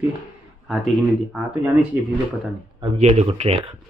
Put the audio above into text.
आते कि नहीं, आ तो जानी चाहिए, फिर तो पता नहीं। अब ये देखो ट्रैक।